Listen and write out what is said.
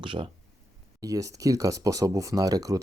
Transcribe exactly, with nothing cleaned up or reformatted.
Grze. Jest kilka sposobów na rekrutację.